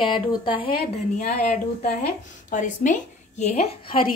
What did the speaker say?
Add होता है, धनिया ऐड होता है और इसमें ये है हरी।